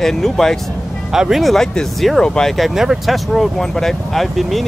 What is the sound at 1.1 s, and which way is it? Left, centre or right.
Speech, centre.